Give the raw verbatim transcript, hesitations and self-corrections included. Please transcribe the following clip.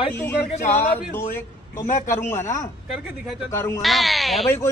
भाई तू करके दिखाना फिर। चार दो एक, तो मैं करूंगा ना, करके दिखा चल। करूंगा ना। है भाई कोई।